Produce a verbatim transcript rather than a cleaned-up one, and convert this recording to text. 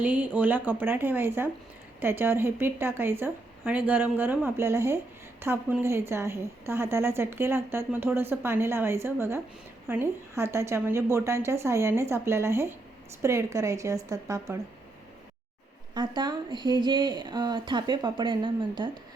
खाली ओला कपडा ठेवायचा, त्याच्यावर हे पीठ टाकायचं आणि गरम गरम आपल्याला हे थापून घ्यायचं आहे. तर हाताला चटके लागतात, मग थोडंसं पाणी लावायचं बघा, आणि हाताच्या म्हणजे बोटांच्या साहाय्यानेच आपल्याला हे स्प्रेड करायचे असतात पापड. आता हे जे थापे पापड यांना म्हणतात.